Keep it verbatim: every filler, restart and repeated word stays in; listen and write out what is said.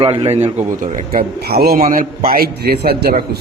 Blood লাইনের কবুতর, একটা ভালো মানের পাইট রেসার যারা।